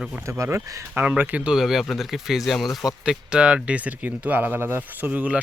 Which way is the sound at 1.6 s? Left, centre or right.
Centre.